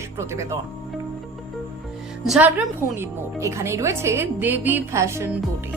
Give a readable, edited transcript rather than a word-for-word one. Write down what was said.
প্রতিবেদন। ঝাড়গ্রাম ফোনির মোড়, এখানেই রয়েছে দেবী ফ্যাশন বুটিক।